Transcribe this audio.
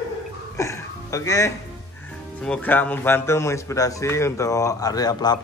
Oke, semoga membantu, menginspirasi untuk area.